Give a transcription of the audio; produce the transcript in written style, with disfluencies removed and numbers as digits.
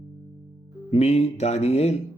मी Daniel.